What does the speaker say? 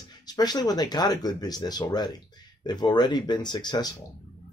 Especially when they got a good business already. They've already been successful.